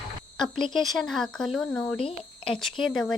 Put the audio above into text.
Application ಹಾಕಲು ನೋಡಿ HKದವರಿಗೆ.